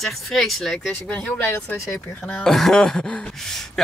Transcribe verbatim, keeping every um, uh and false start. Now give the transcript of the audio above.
is echt vreselijk. Dus ik ben heel blij dat we wc-papier gaan halen. Ja.